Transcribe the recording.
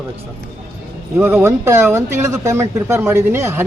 Sir. ಇವಾಗ ಒಂದು ತಿಂಗಳದ್ದು payment prepare ಮಾಡಿದ್ದೀನಿ.